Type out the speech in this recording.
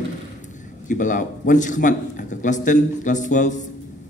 Kiba la wan shakhmat ha ka class 10, class 12.